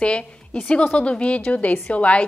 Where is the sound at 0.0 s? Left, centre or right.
Left.